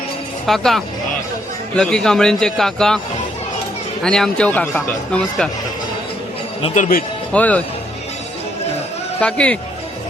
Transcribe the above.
काका, लकी कांबळेंचे काका आणि आमचे हो काका, नमस्कार. नंतर भेट. होय, काकी.